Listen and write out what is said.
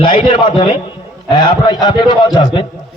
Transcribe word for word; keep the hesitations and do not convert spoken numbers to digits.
লাইটের মাধ্যমে আহ, আপনারা আপনি একটু মঞ্চে আসবেন।